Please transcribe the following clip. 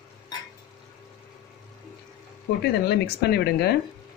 போட்டு இதை நல்லா மிக்ஸ் பண்ணி விடுங்க.